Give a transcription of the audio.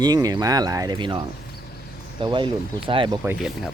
หญิงนี่มาหลายเลยพี่น้อง แต่วัยรุ่นผู้ชายบ่ค่อยเห็นครับ